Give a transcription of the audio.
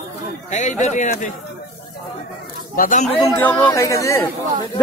ବାଦାମ ବୁଦୁମ ଦିଅ ବୋ, ଖାଇ ଖାଇ।